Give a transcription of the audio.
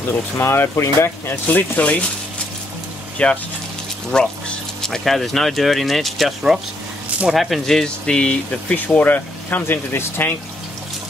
Little tomato pudding back, and it's literally just rocks. Okay, there's no dirt in there, it's just rocks. What happens is the fish water comes into this tank.